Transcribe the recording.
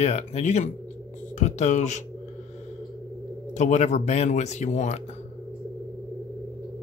And you can put those to whatever bandwidth you want.